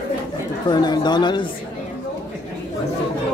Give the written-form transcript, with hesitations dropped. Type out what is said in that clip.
To Colonel Donalds.